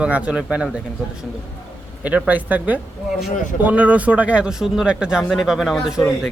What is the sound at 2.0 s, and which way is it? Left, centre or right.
A man's voice, right.